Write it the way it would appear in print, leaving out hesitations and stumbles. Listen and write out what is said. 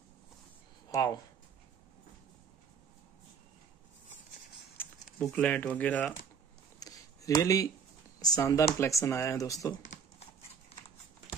वाह, बुकलेट वगैरह, रियली शानदार कलेक्शन आया है दोस्तों।